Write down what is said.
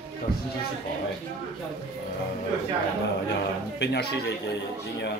Tau sib ntsib sib pom, yog peb nyob sib ze ces yeej